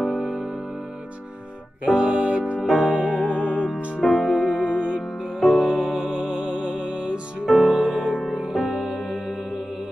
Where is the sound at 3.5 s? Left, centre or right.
Right.